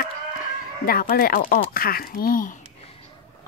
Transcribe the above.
ดาวก็เลยเอาออกค่ะนี่